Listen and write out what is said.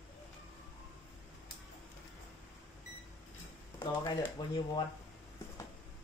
Đo cái được bao nhiêu von.